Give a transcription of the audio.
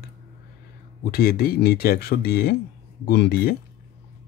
উঠিয়ে দিই, নিচে 100 দিয়ে গুণ দিয়ে।